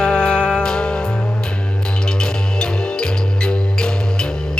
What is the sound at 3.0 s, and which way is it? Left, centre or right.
Music, centre.